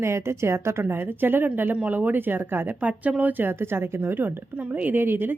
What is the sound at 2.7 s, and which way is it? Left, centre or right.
A woman's voice, right.